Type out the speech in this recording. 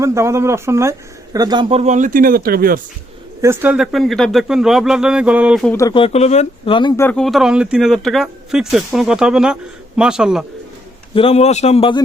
দামাদামের option নাই। এটার দাম পড়বে অনলি 3000 টাকা ভিউয়ার্স। স্টাইল দেখবেন, গেটআপ দেখবেন, র ব্লাড লাইনে গলা লাল কবুতর ক্রয় করবেন। রানিং পেয়ার কবুতর অনলি 3000 টাকা ফিক্সড, কোনো কথা হবে না। মাশাল্লাহ, যেরকম ওরা সেরকম বাজি।